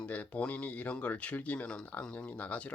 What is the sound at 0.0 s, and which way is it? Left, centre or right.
Speech, left.